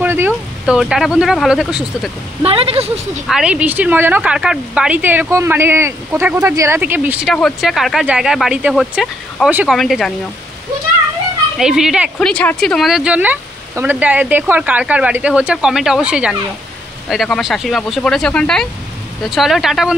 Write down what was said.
করে দিও। তো টাটা বন্ধুরা, ভালো থেকো, সুস্থ থেকো। ভালো থেকো, সুস্থ থেকো। আর এই বৃষ্টির মজা নাও, কার কার বাড়িতে এরকম মানে কোথায় কোথায় জেলা থেকে বৃষ্টিটা হচ্ছে, কার কার জায়গায় বাড়িতে হচ্ছে অবশ্যই কমেন্টে জানিও। এই ভিডিওটা এক্ষুনি ছাড়ছি তোমাদের জন্য, তোমরা দেখো আর কার কার বাড়িতে হচ্ছে, আর কমেন্ট অবশ্যই জানিও। ওই দেখো আমার শাশুড়ি মা বসে পড়েছে ওখানটায়। তো চলো টাটা বন্ধু।